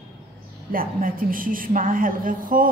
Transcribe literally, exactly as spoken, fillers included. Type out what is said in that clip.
لا ما تمشيش معاها الغ خالص.